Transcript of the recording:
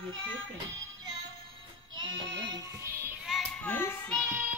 Videotaping. And the room is messy.